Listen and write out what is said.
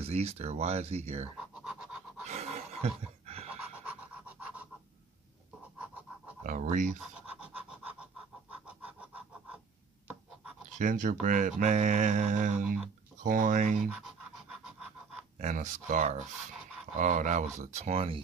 It's Easter. Why is he here? A wreath. Gingerbread man, coin, and a scarf. Oh, that was a 20.